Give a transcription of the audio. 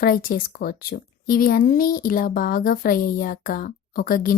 Fry చేసుకోవచ్చు. ఇవి అన్నీ ఇలా బాగా ఫ్రై అయ్యాక ఒక గిన్నె.